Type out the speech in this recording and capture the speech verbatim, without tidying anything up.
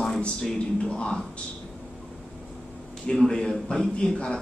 It straight into art. என்னுடைய பைத்தியக்கார.